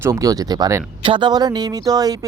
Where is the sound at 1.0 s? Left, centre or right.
Right.